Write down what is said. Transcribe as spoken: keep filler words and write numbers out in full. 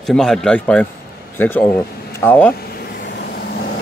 Sind wir halt gleich bei sechs Euro. Aber